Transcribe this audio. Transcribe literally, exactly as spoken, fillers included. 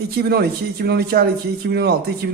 iki bin on iki, iki bin on iki R iki, iki bin on altı, iki bin